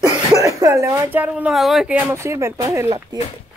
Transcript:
Le voy a echar unos adobes que ya no sirven, entonces la tierra.